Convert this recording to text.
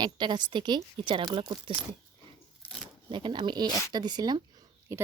একটা গাছ থেকে এই চারাগুলো করতেছি। দেখেন আমি এই একটা দিছিলাম, এটা।